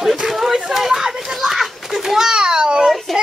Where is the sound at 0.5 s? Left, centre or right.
Centre.